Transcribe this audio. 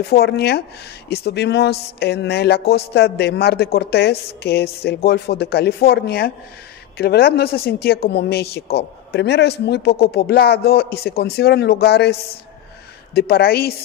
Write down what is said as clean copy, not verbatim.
California, y estuvimos en la costa de Mar de Cortés, que es el Golfo de California, que la verdad no se sentía como México. Primero es muy poco poblado y se consideran lugares de paraíso.